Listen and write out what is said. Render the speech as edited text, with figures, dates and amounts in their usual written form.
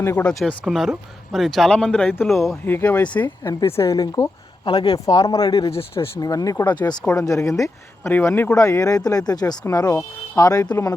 కూడా చేసుకున్నారు. మరి చాలామంది రైతులు eKYC, NPCI link, అలాగే farmer ID registration ఇవన్నీ కూడా చేసుకోవడం జరిగింది. మరి ఇవన్నీ కూడా ఏ రైతులు అయితే చేసుకున్నారో ఆ రైతులు మనకు.